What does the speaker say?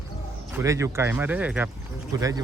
ผู้ใดอยู่ไกลมาเด้อครับผู้ใดอยู่